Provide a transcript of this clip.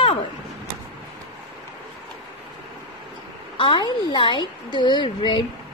Flower. I like the red.